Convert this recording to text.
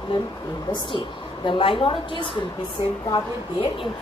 In the state. The minorities will be safeguarded their